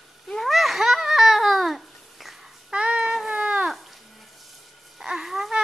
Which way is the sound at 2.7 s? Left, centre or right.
Centre.